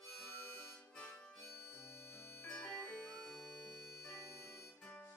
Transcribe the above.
(no speech)